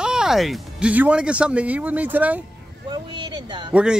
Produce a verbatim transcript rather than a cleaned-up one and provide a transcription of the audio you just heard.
Hi! Did you want to get something to eat with me today? Where are we eating though? We're gonna